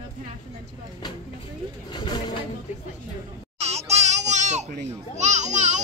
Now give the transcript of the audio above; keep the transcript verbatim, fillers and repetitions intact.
Panache and then two glasses of Pinot Gris. I will just let you know. Sparkling.